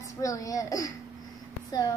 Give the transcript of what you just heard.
That's really it. So.